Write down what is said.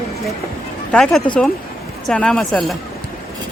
काय खातो सोम? चना मसाला.